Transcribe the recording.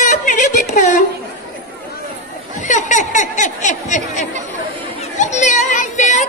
আপনারে দিব। মেয়ে।